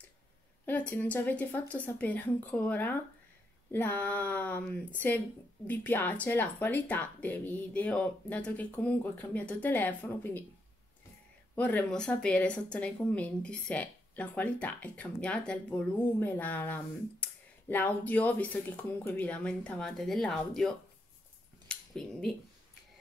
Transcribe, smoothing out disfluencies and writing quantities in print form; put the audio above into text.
Ragazzi, non ci avete fatto sapere ancora se vi piace la qualità dei video, dato che comunque ho cambiato telefono, quindi vorremmo sapere sotto nei commenti se la qualità è cambiata, il volume, l'audio, visto che comunque vi lamentavate dell'audio, quindi.